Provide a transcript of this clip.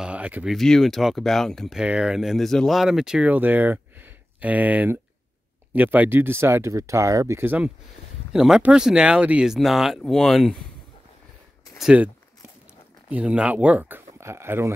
I could review and talk about and compare. And there's a lot of material there. And if I do decide to retire, because I'm, you know, my personality is not one to, you know, not work. I don't know.